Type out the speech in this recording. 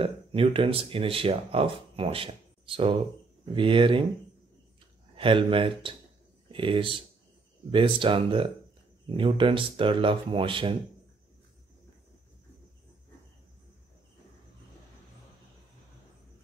Newton's inertia of motion. So wearing helmet is based on the Newton's third law of motion.